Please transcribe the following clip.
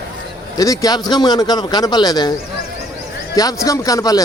ఇది capsicum కనపడలేదే, capsicum కనపడలేదు.